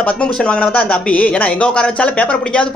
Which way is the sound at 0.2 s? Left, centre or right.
Centre.